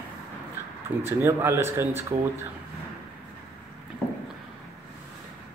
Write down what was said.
Funktioniert alles ganz gut.